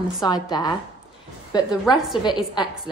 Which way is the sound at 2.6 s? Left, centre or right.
Centre.